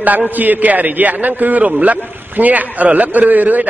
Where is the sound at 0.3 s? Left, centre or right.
Right.